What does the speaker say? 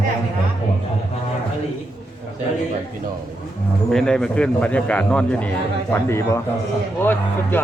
พี่น้อง เป็นได้เมื่อคืนบรรยากาศนอนอยู่นี่ฝันดีบ่ โอ้ยสุดยอด